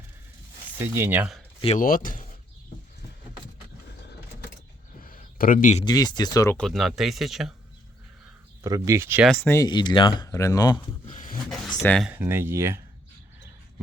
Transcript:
Сидіння пілот. Пробіг 241 тисяча. Пробіг чесний, і для Renault це не є.